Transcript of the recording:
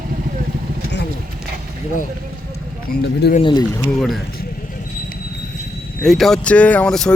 ফোনটা ভিডিও নিলি হো করে। এইটা হচ্ছে আমাদের।